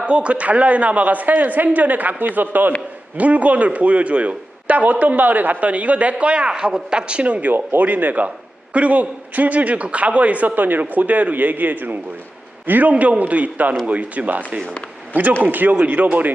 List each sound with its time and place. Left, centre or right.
0.0 s a man's voice: right